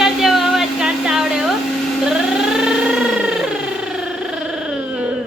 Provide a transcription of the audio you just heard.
જેવો અવાજ કાઢતા આવડે હો.